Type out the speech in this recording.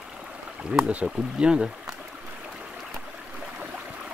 Oui, là, ça coûte bien, là.